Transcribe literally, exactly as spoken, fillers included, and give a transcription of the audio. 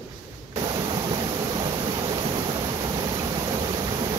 (no speech)